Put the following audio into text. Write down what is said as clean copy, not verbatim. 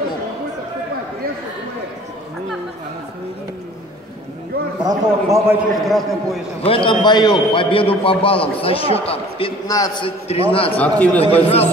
Бросок Балбачев с красным поясом. В этом бою победу по баллам со счетом 15-13. Активность бойцов.